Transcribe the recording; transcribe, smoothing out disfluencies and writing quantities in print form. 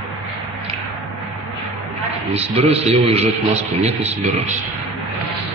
Не собираюсь ли я уезжать в Москву? Нет, не собираюсь.